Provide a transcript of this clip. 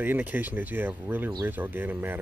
An indication that you have really rich organic matter.